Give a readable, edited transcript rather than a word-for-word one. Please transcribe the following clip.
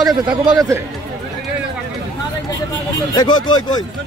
গেছে, চাকু পাওয়া গেছে। কই কই কই?